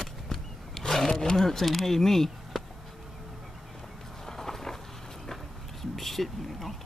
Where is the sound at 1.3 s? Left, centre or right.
Centre.